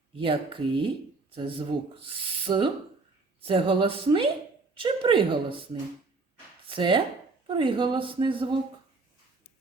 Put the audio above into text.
Який це звук С? Це голосний чи приголосний? Це приголосний звук.